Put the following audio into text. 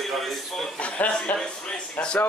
So.